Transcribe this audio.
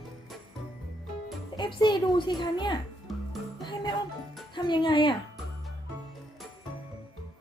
FC ดูสิคะเนี่ย ให้แม่อ้อมทำยังไงอะ